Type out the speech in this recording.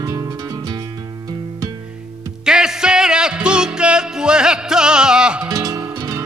¿Qué serás tú que cuesta?